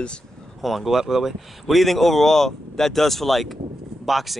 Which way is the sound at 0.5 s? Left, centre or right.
Centre.